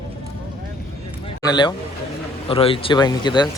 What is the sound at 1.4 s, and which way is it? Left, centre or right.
Speech, centre.